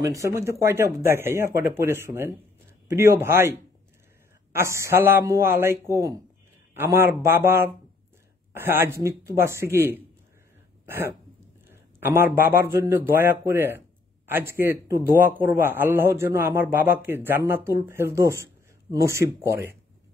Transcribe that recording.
কমেন্টসের মধ্যে কয়টা দেখাই আর কয়টা পড়ে শুনেন। প্রিয় ভাই, আসসালামু আলাইকুম। আমার বাবার আজ মৃত্যুবার্ষিকী, আমার বাবার জন্য দয়া করে আজকে একটু দোয়া করবা, আল্লাহ যেন আমার বাবাকে জান্নাতুল ফেরদৌস নসিব করে।